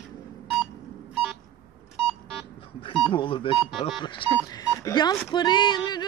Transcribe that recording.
Belli mi olur, belki para var. Yalnız paraya yanıyor.